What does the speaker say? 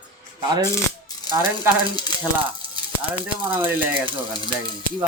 Current current current খেলা, কারেন্টের মারামারি লেগে গেছে ওখানে, দেখেন কি।